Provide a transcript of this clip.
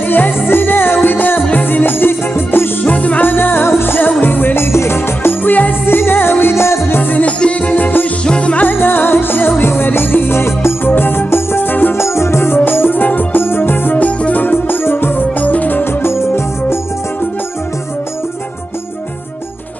يا الزينة وإذا بغيتي نديك ندو الشهود معانا وشاوري والديك. ويا الزينة وإذا بغيتي نديك ندو الشهود معانا وشاوري والديك.